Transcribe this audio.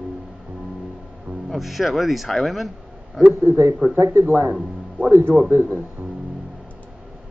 Oh shit, what are these highwaymen? This is a protected land. What is your business?